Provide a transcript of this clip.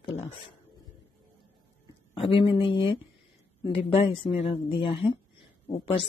Glass. अभी मैंने ये डिब्बा इसमें रख दिया है, ऊपर।